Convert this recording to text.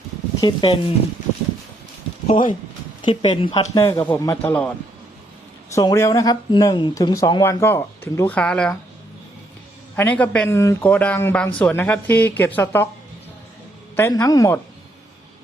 ที่เป็น โอ้ยที่เป็น partner กับผมมาตลอด ส่งเร็วนะครับ1 ถึง 2 วันก็ถึงลูกค้าแล้ว อันนี้ก็เป็นโกดังบางส่วนนะครับ ที่เก็บสต็อก เต็นท์ทั้งหมด